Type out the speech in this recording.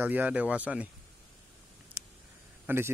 Dewasa nih. Nah, di sini.